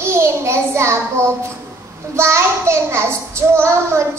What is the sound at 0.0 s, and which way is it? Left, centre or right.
Child singing, right.